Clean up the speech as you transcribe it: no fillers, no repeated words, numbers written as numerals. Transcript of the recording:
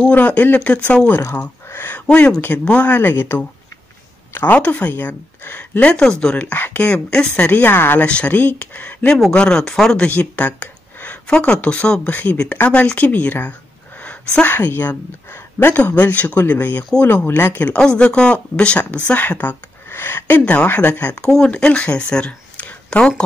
الصورة اللي بتتصورها ويمكن معالجته. عاطفيا، لا تصدر الأحكام السريعة على الشريك لمجرد فرض هيبتك، فقد تصاب بخيبة أمل كبيرة. صحيا، ما تهملش كل ما يقوله لك الأصدقاء بشأن صحتك، أنت وحدك هتكون الخاسر. توقع.